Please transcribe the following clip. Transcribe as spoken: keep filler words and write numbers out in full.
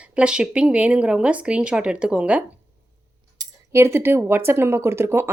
Plus shipping வேணுங்கிறவங்க screenshot எடுத்துக்கோங்க. எடுத்துகிட்டு வாட்ஸ்அப் நம்பர் கொடுத்துருக்கோம்.